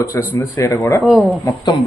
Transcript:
వచ్చేస్తుంది చీర కూడా. మొత్తం.